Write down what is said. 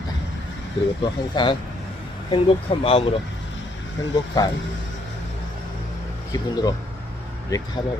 그리고 또 항상 행복한 마음으로, 행복한 기분으로 이렇게 하루하루.